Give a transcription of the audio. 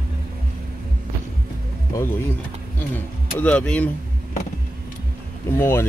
Oh, go Ema. What's up, Ema? Good morning.